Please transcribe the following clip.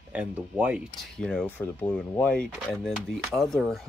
and the white, you know, for the blue and white. And then the other